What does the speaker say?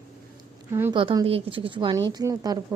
আমি প্রথম দিকে কিছু কিছু বানিয়েছিলাম, তারপর।